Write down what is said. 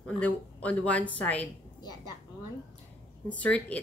On the one side. Yeah, that one. Insert it.